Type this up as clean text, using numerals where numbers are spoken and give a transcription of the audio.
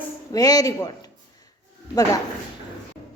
Very good. बघा.